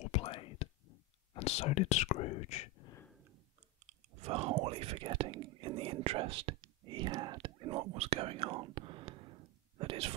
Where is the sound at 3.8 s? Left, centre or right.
Right.